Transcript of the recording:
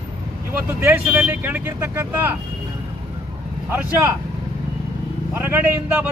ಇವತ್ತು ದೇಶದಲ್ಲಿ ಕೆಣಕಿರ್ತಕ್ಕಂಥ ಹರ್ಷ ಹೊರಗಡೆಯಿಂದ.